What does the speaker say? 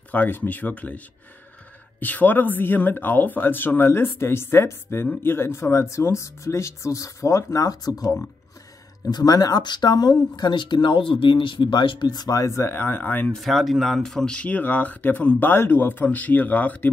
Frage ich mich wirklich. Ich fordere Sie hiermit auf, als Journalist, der ich selbst bin, Ihrer Informationspflicht sofort nachzukommen. Denn für meine Abstammung kann ich genauso wenig wie beispielsweise ein Ferdinand von Schirach, der von Baldur von Schirach, dem